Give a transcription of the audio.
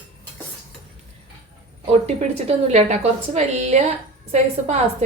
ഒട്ടിപ്പിടിച്ചിട്ടൊന്നുമില്ല കേട്ടോ. കുറച്ച് വലിയ സൈസ് പാസ്ത.